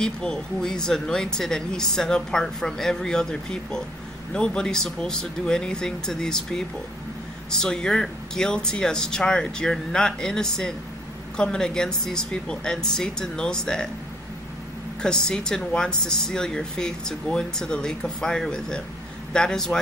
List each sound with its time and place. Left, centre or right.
0.0 s speech: centre
15.0 s speech: centre